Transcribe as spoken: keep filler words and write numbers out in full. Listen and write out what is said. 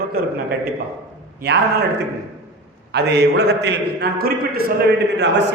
நோக்கம் இருக்குங்க கண்டிப்பா. யாருனாலும் எடுத்துக்கங்க. அது உலகத்தில் நான் குறிப்பிட்டு சொல்ல வேண்டும் என்ற அவசியம்.